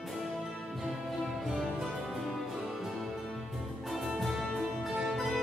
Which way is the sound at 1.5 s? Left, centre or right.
Centre.